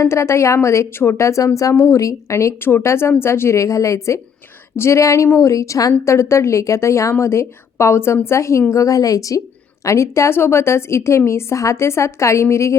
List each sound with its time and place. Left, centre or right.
0.0 s a woman's voice: left